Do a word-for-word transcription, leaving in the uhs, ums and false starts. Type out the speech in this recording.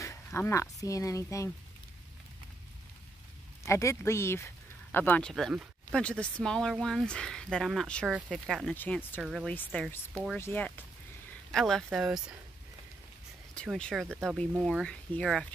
I'm not seeing anything. I did leave a bunch of them. A bunch of the smaller ones that I'm not sure if they've gotten a chance to release their spores yet. I left those to ensure that there'll be more year after.